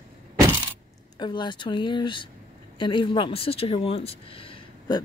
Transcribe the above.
Over the last 20 years, and even brought my sister here once. But